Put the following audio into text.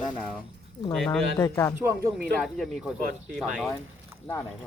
หน้าหนาว หน้าหนาวได้การ ช่วงมีนาที่จะมีคอนเสิร์ตสาวน้อยหน้าไหนพ่อ?